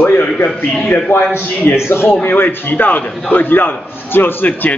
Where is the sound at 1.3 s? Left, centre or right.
Left.